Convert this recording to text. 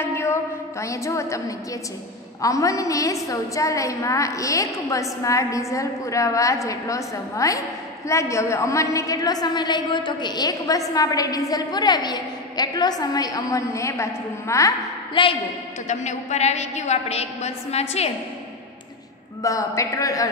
લાગ્યો? તો અહીંયા જુઓ, તમને કહે છે, અમનને શૌચાલયમાં એક બસમાં ડીઝલ પુરાવા જેટલો સમય લાગ્યો. હવે અમનને કેટલો સમય લાગ્યો? તો કે એક બસમાં આપણે ડીઝલ પુરાવીએ એટલો સમય અમનને બાથરૂમમાં લાગ્યો. તો તમને ઉપર આવી ગયું, આપણે એક બસમાં છે પેટ્રોલ.